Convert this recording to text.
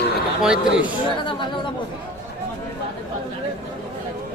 35।